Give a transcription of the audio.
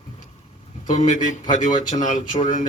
9, 10 వచనాలు చూడండి.